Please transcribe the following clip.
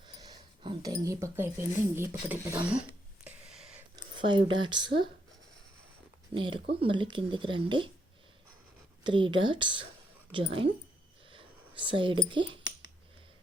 అంతే. ఇంక ఈ పక్క అయిపోయింది. ఇంక ఈ పక్క తిప్పుదాము. 5 డాట్స్ నేరుకు మళ్ళీ కిందికి రండి. 3 డాట్స్ జాయిన్, సైడ్కి.